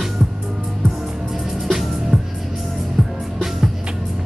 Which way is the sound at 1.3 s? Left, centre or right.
Centre.